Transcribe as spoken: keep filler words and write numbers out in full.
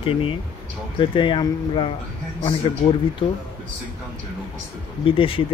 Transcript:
নিয়ে। তো এতে আমরা অনেকটা গর্বিত। বিদেশিদের।